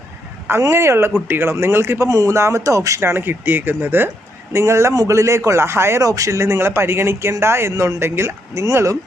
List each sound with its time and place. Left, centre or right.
0.7 s speech: right
3.0 s speech: right
4.5 s speech: right
6.0 s speech: right
8.6 s speech: right